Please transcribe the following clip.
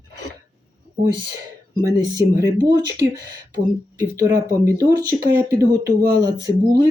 Ось у мене 7 грибочків, 1,5 помідорчика я підготувала, цибулину.